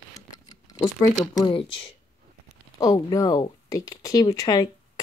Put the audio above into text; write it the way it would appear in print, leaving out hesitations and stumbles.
Let's break a bridge. Oh no, they came and tried to